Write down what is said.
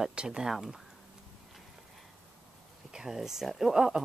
It to them because, oh.